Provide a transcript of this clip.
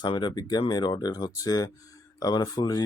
Samira big game এই রডের হচ্ছে মানে ফুল।